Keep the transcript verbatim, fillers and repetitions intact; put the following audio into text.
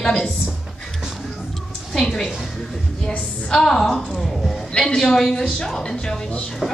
Vis. Tänkte vi. Yes. Ja. Enjoy the show. Enjoy the show.